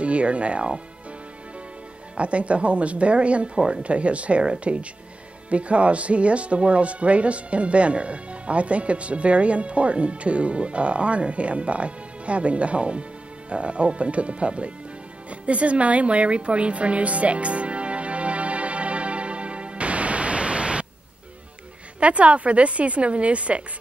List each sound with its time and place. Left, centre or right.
0.0 s speech: right
2.1 s speech: right
15.2 s music: right
22.0 s speech: right